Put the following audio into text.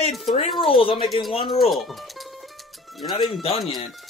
Made 3 rules. I'm making 1 rule. You're not even done yet.